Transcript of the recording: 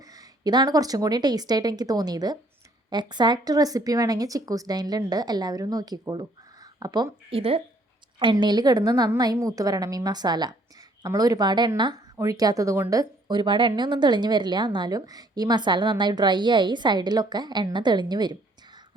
ഇതാണ് കുറച്ചും കൂടി ടേസ്റ്റായിട്ട് എനിക്ക് തോന്നിയത്. എക്സാക്റ്റ് റെസിപ്പി വേണമെങ്കിൽ ചിക്കൂസ് ഡൈനിലുണ്ട്, എല്ലാവരും നോക്കിക്കോളൂ. അപ്പം ഇത് എണ്ണയിൽ കിടന്ന് നന്നായി മൂത്ത് വരണം ഈ മസാല. നമ്മൾ ഒരുപാട് എണ്ണ ഒഴിക്കാത്തത് കൊണ്ട് ഒരുപാട് എണ്ണയൊന്നും തെളിഞ്ഞ് വരില്ല. എന്നാലും ഈ മസാല നന്നായി ഡ്രൈ ആയി സൈഡിലൊക്കെ എണ്ണ തെളിഞ്ഞ് വരും.